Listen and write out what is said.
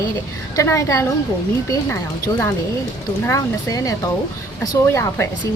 တဲ့တနိုင်ငံလုံးကိုမီးပေးနိုင်အောင်ကြိုးစားမယ်လို့သူ2023အစိုးရအဖွဲ့အစည်း